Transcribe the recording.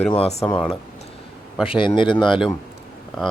ഒരു മാസമാണ്. പക്ഷേ എന്നിരുന്നാലും.